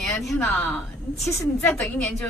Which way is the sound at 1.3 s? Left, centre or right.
Left.